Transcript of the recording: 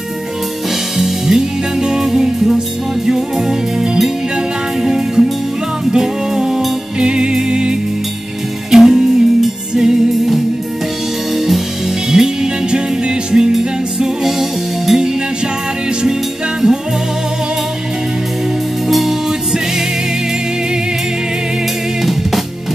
Minden dolgunk rossz vagy jó, minden lángunk múlandó, ég, így szép. Minden csönd és minden szó, minden sár és minden hó, úgy szép.